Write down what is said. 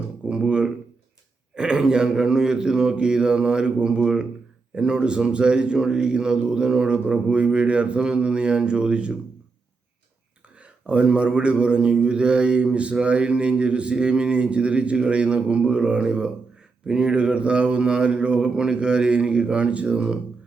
കൊമ്പുകൾ. ഞാൻ കണ്ണുയർത്തി നോക്കി, ഇതാ നാല് കൊമ്പുകൾ. എന്നോട് സംസാരിച്ചുകൊണ്ടിരിക്കുന്ന ദൂതനോട്, പ്രഭു, ഇവയുടെ അർത്ഥമെന്തെന്ന് ഞാൻ ചോദിച്ചു. അവൻ മറുപടി പറഞ്ഞു, യൂദായെയും ഇസ്രായേലിനെയും ജെറുസലേമിനെയും ചിതറിച്ചു കളയുന്ന കൊമ്പുകളാണിവ. പിന്നീട് കർത്താവ് നാല് ലോഹപ്പണിക്കാരെ എനിക്ക് കാണിച്ചു തന്നു.